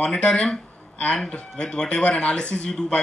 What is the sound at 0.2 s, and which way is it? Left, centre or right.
Speech, left.